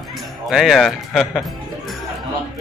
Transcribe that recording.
Nah ya.